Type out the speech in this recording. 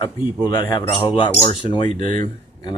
of people that have it a whole lot worse than we do. And